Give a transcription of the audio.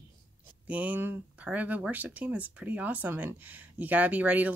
Being part of a worship team is pretty awesome, and you got to be ready to